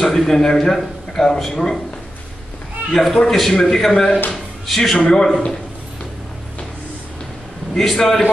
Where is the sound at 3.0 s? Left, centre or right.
Centre.